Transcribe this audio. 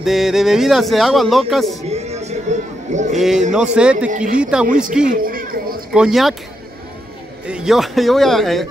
De bebidas de aguas locas. No sé, tequilita, whisky, coñac. Yo voy a...